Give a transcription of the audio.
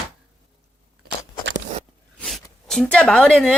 진짜 마을에는.